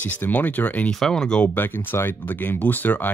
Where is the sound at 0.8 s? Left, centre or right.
Centre.